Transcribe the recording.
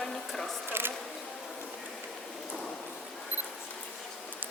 Красками.